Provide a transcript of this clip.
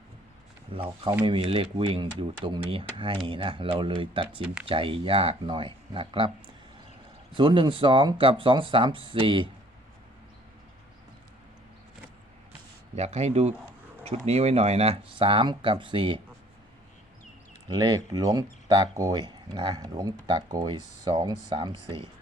เขาไม่มีเลขวิ่งอยู่ตรงนี้ให้นะ เราเลยตัดสินใจยากหน่อยนะครับ 012 กับ 234 อยากให้ดูชุดนี้ไว้หน่อยนะ 3 กับ 4 เลขหลวงตาโกยนะ หลวงตาโกย 2 3 4